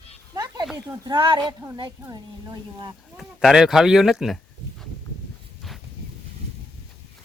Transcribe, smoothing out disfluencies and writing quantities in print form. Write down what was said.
નાખી દીધું ધ્રાર હેઠું નાખ્યું એની લોહીયું આ. તારે ખાવી નથી ને?